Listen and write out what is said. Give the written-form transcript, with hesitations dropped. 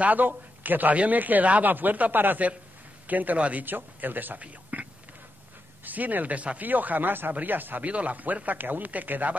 Que todavía me quedaba fuerza para hacer. ¿Quién te lo ha dicho? El desafío. Sin el desafío jamás habrías sabido la fuerza que aún te quedaba.